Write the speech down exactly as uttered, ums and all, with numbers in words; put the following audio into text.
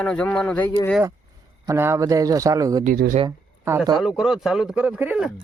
એનું જમવાનું થઈ ગયું છે અને આ બધા જો ચાલુ કરી દીધું છે. આ તો ચાલુ કરો, ચાલુ તો કરો જ ખરી ને.